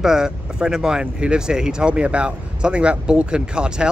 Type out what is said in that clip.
A friend of mine who lives here, he told me about something about Balkan Cartel.